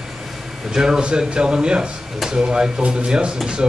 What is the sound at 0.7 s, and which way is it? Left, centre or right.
Speech, centre.